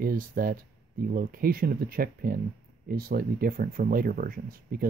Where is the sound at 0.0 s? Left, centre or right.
Right.